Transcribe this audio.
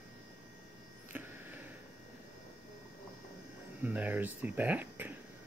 And there's the back.